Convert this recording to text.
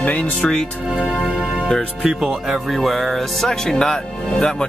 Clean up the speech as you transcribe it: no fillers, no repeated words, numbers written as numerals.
Main Street. There's people everywhere. It's actually not that much.